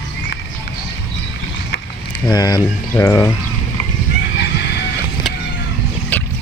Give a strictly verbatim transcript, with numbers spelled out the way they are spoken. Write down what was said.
Ayan. So,